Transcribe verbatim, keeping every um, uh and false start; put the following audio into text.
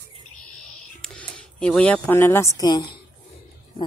Y voy a poner las que, las